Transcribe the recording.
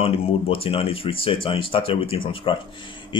The mode button and it resets and you start everything from scratch.